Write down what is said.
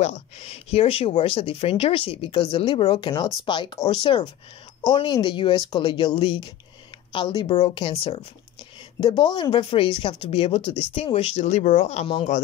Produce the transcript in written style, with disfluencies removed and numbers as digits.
Well. He or she wears a different jersey because the libero cannot spike or serve. Only in the U.S. Collegiate League, a libero can serve. The ball and referees have to be able to distinguish the libero among other.